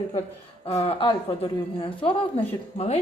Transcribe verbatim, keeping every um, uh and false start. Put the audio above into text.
Наприклад, альфа дорівнює сорок, значить маленький.